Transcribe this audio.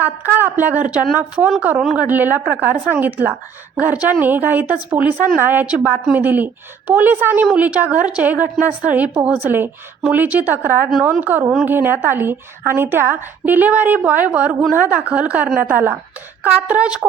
तात्काळ आपल्या घरच्यांना फोन करून घडलेला प्रकार सांगितला. घरच्यांनी घाईतच पोलिसांना याची बातमी दिली. पोलीस आणि मुलीच्या घरचे घटनास्थळी पोहोचले. मुलीची तक्रार नोंद करून घेण्यात आली आणि त्या डिलिव्हरी बॉयवर गुन्हा दाखल करण्यात आला. कात्रज.